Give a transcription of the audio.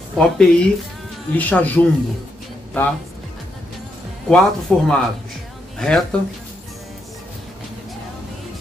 OPI lixa jumbo, tá? Quatro formatos: reta,